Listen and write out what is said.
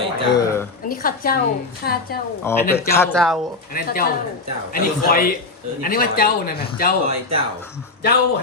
เออ อันนี้ข้าเจ้าข้าเจ้า อ๋อเป็นข้าเจ้า อันนั้นเจ้า เจ้า อันนี้คอย อันนี้ว่าเจ้านั่นน่ะเจ้า คอยเจ้า เจ้า